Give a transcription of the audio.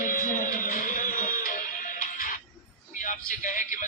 आपसे कहे कि मैं।